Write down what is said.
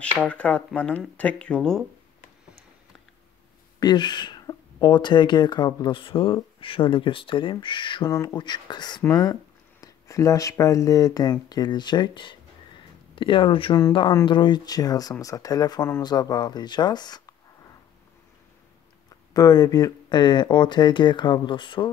Şarkı atmanın tek yolu bir OTG kablosu. Şöyle göstereyim. Şunun uç kısmı flash belleğe denk gelecek. Diğer ucunu da Android cihazımıza, telefonumuza bağlayacağız. Böyle bir OTG kablosu.